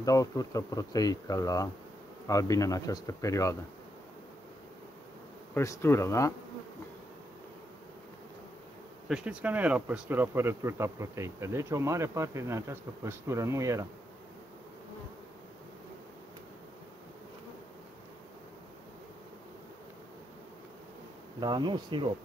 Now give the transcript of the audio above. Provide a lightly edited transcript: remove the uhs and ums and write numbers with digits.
Dau turtă proteică la albine în această perioadă. Păstură, da? Să știți că nu era păstura fără turta proteică. Deci o mare parte din această păstură nu era. Dar nu sirop.